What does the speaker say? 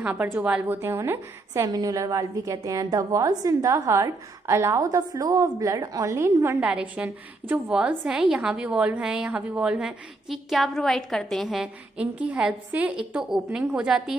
यहाँ पर जो वाल्व होते हैं उन्हें सेमिनुलर वाल्व भी कहते हैं। The valves in the heart allow the flow of blood only in one direction. जो वॉल्व्स हैं, यहाँ भी वॉल्व हैं, यहाँ भी वॉल्व हैं, ये क्या प्रोवाइड करते हैं? इनकी हेल्प से एक तो ओपनिंग हो जाती है।